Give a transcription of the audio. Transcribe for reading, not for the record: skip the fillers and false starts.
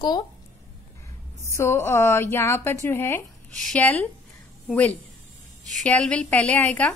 को। सो यहाँ पर जो है shall will, shall will पहले आएगा।